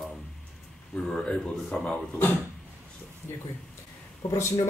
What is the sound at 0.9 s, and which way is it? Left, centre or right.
Speech, centre.